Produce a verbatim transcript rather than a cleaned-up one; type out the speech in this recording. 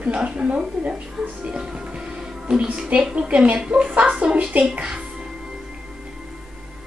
Que nós não devemos fazer. Por isso, tecnicamente, não façam isto em casa.